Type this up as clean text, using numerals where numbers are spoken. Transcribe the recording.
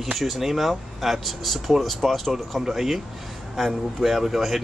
You can shoot us an email at support@thespicestore.com.au and we'll be able to go ahead